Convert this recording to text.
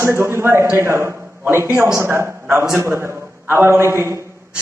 আসলে জটিল হওয়ার একটাই কারণ, অনেকেই অংশটা না বুঝে করে থাকো, আবার অনেকেই।